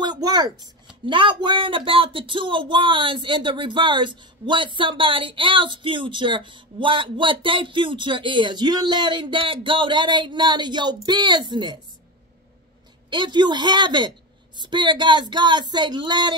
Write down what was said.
It works. Not worrying about the Two of Wands in the reverse, what somebody else's future, what their future is. You're letting that go. That ain't none of your business. If you haven't, Spirit Guides, God say, let